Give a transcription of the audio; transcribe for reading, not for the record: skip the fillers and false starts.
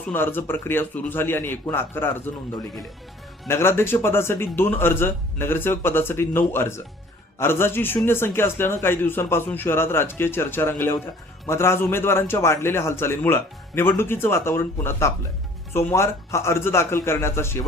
अर्ज प्रक्रिया सुरू झाली आणि एकूण 11 अर्ज नोंदवले गेले. नगराध्यक्ष पदासाठी 2 अर्ज, नगरसेवक पदासाठी 9 अर्ज. अर्जाची शून्य संख्या असल्यानं काही दिवसांपासून शहरात राजकीय चर्चा रंगल्या होत्या. मात्र आज उमेदवारांच्या वाढलेल्या हालचालींमुळे निवडणुकीचं वातावरण पुन्हा तापलंय. सोमवार हा अर्ज दाखल करण्याचा शेवट.